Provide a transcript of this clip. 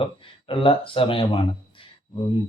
ഉള്ള സമയമാണ്.